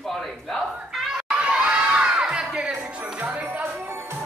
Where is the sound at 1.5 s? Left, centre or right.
Centre.